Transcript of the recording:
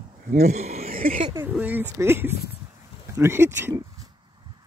No, look at his face. Raging.